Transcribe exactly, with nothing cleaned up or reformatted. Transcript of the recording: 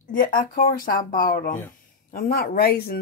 Yeah, of course I bought them. Yeah. I'm not raising.